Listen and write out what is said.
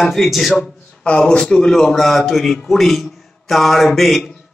যান্ত্রিক যেসব বস্তুগুলো আমরা তৈরি করি তার বেগ।